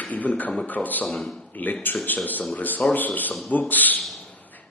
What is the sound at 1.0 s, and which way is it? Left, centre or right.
Speech, centre.